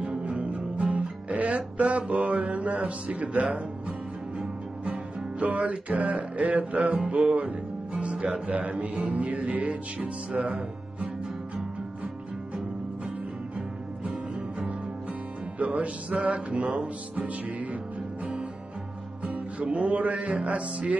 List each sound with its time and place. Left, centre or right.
0.1 s music: right
5.4 s music: right
15.6 s music: right
19.2 s music: right